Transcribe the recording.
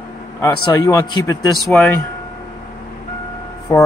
Alright, so you want to keep it this way for